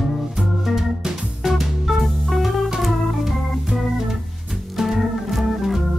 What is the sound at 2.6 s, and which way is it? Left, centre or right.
Organ, centre.